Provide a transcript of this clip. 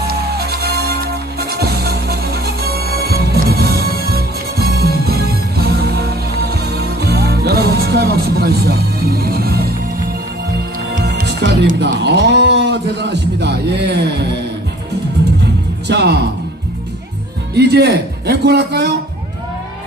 여러분 축하의 박수 보내주시죠. 축하드립니다. 대단하십니다. 예. 자, 이제 앵콜 할까요?